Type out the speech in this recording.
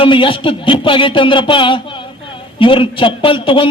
ಎಷ್ಟು ದಿಪ್ಪಾಗೈತೆ ಅಂದ್ರಪ್ಪ, ಇವ್ರನ್ನ ಚಪ್ಪಲ್ ತಗೊಂಡ್.